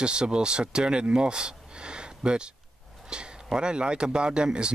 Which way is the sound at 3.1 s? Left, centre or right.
Right.